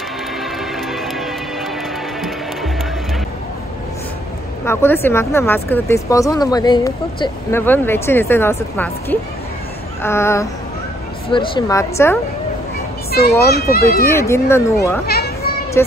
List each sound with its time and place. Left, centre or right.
4.6 s speech: centre
13.6 s a child's voice: left
14.0 s speech: centre
15.0 s children playing: left